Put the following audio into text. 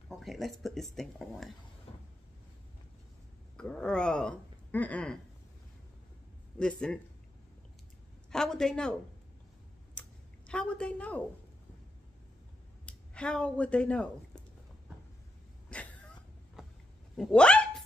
Okay, let's put this thing on. Girl. Mm-mm. Listen, how would they know? How would they know? How would they know? What?